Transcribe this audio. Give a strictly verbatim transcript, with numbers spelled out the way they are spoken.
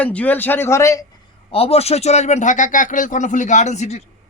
জুয়েল শাড়ি ঘরে অবশ্যই চলে আসবেন, ঢাকা কাকরাইল কর্ণফুলী গার্ডেন সিটির।